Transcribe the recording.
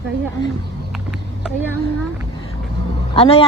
Kaya nga. Ano yan?